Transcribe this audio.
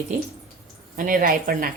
હતી અને રાઈ પણ નાખી.